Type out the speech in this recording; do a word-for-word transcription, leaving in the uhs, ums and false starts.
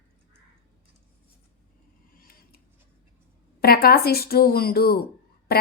ప్రకాశిస్తూ ఉండు.